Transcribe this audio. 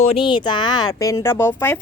ตัวนี้จ้าเป็นระบบไฟ